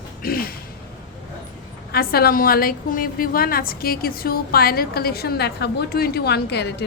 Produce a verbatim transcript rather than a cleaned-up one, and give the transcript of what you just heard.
আসসালামু আলাইকুম এভরিওয়ান, আজকে কিছু পায়েলের কালেকশন দেখাবো টোয়েন্টি ওয়ান ক্যারেটের।